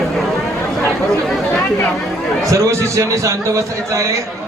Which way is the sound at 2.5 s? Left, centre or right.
Right.